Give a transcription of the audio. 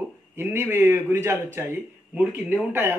ఇన్ని గుణిజాలు వచ్చాయి, 3కి ఇన్నే ఉంటాయా?